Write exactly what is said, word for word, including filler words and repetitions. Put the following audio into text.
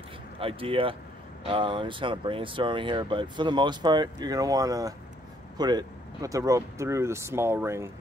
Idea. Uh, I'm just kind of brainstorming here, but for the most part, you're gonna wanna put it, put the rope through the small ring.